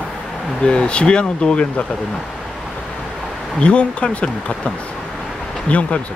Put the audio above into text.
で、渋谷の道玄坂でね、日本カミソリも買ったんです。日本カミソリ。